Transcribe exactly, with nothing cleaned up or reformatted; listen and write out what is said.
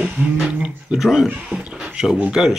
the drone. So we'll go to